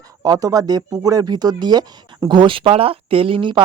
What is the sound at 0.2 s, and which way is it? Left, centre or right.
Speech, right.